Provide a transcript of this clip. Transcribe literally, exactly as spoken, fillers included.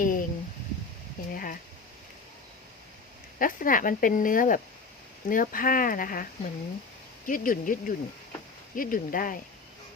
อง เห็นไหมคะ ลักษณะมันเป็นเนื้อแบบ เนื้อผ้านะคะ เหมือนยืดหยุ่น ยืดหยุ่น ยืดหยุ่นได้